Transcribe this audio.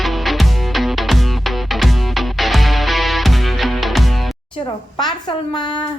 ચલો, પાર્સલમાં.